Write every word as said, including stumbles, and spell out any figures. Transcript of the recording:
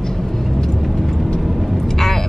I